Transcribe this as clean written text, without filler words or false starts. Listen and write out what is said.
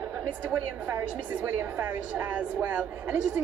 Mr. William Farish, Mrs. William Farish as well. And interesting.